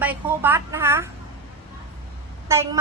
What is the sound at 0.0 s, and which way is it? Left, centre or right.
A woman's voice, centre.